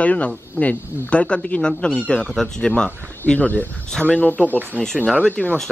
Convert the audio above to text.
ようなね、外観的になんとなく似たような形で、まあ、いるので、サメの頭骨に一緒に並べてみました。